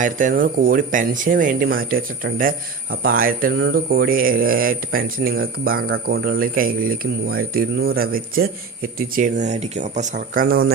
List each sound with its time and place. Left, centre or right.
0.0 s speech: right